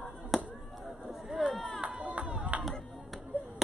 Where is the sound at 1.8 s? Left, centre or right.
Right.